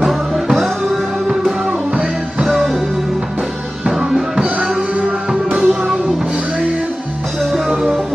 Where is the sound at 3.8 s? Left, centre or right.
Right.